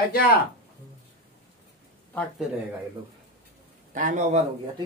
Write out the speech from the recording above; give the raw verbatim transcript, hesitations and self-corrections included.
क्या ताकते रहेगा ये लोग, टाइम ओवर हो गया, ठीक।